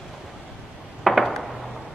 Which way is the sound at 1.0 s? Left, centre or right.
Centre.